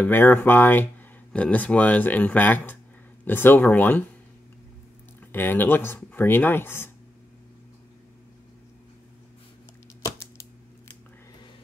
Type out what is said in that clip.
Verify that this was in fact the silver one, and it looks pretty nice.